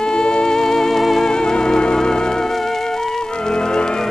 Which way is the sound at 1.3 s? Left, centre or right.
Left.